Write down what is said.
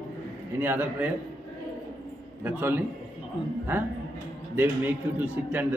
Any other prayer? That's only? They will make you to sit and.